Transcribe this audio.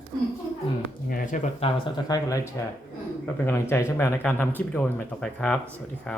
ยังไงช่วยกดตาม subscribe กดไลค์แชร์ ก็เป็นกำลังใจช่างแมวในการทำคลิปวิดีโอใหม่ต่อไปครับ สวัสดีครับ